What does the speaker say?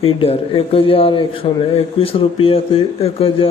ઈડર 1121 રૂપિયાથી 1000.